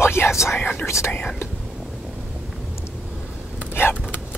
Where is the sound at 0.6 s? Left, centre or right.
Left.